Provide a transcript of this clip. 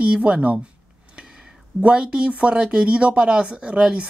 Y bueno, Whiting fue requerido para realizar.